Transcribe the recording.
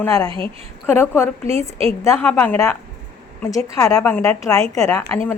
आहे. खरोखर प्लीज एकदा हा बांगडा म्हणजे खारा बांगडा ट्राय करा आणि मला.